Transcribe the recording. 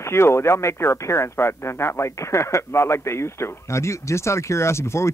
Few. They'll make their appearance, but they're not like not like they used to. Now, do you, just out of curiosity, before we